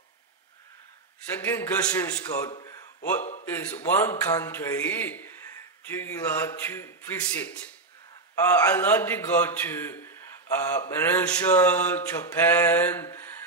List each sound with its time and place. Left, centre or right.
1.4 s a man's voice: centre